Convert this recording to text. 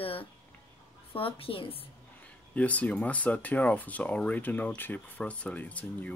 4 pins. Yes, you must tear off the original chip firstly, then you